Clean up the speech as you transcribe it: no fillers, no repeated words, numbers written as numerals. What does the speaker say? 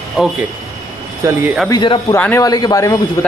Okay, चलिए अभी जरा पुराने वाले के बारे में कुछ बताइए।